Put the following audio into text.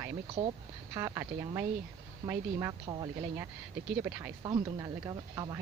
ไม่ครบ ภาพอาจจะยังไม่ดีมากพอหรืออะไรเงี้ยเดี๋ยวกี้จะไปถ่ายซ่อมตรงนั้น แล้วก็เอามาให้